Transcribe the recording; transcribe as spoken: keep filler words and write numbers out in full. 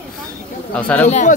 അവസാനം.